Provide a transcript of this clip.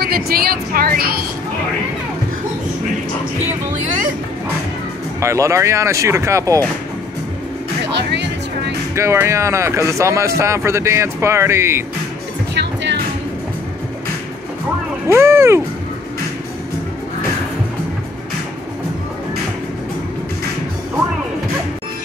The dance party. Can you believe it? All right, let Ariana shoot a couple. All right, let Ariana try. Go, Ariana, because it's almost time for the dance party. It's a countdown. Woo!